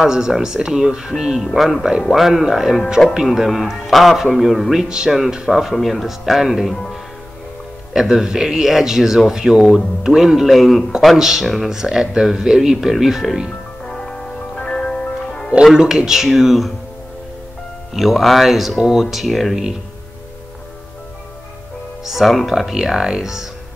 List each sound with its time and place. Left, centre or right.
0.0 s speech: centre
4.8 s speech: centre
5.5 s speech: centre
6.7 s speech: centre
7.9 s speech: centre
11.7 s speech: centre
13.8 s music: centre
15.6 s speech: centre
17.9 s speech: centre
22.0 s speech: centre